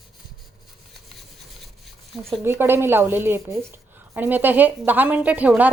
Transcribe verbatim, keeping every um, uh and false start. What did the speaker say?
सगळीकडे मी लावलेली आहे पेस्ट आणि मी आता हे दहा मिनटं ठेवणार.